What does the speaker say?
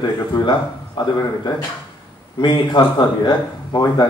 එකතු වෙලා අද වෙන විට මේ කර්තව්‍ය මම හිතන්නේ.